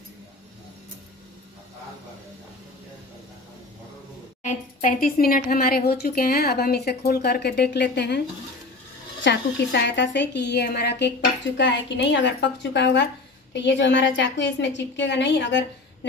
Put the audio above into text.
35 minute हमारे हो चुके हैं। अब हम इसे खोल करके देख लेते हैं चाकू की सहायता से कि ये हमारा केक पक चुका है कि नहीं। अगर पक चुका होगा तो ये जो हमारा चाकू है इसमें चिपकेगा नहीं, अगर